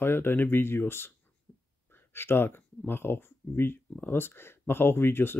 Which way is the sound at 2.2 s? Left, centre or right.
Left.